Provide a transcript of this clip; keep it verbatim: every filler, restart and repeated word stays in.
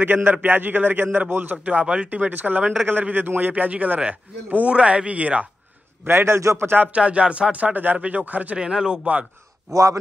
के अंदर प्याजी कलर के अंदर बोल सकते हो आप, अल्टीमेट। इसका लवेंडर कलर भी दे दूंगा, ये प्याजी कलर है, पूरा हैवी घेरा। ब्राइडल जो पचास पचास हजार साठ साठ हजार रुपये जो खर्च रहे हैं ना लोग बाग, वो आप।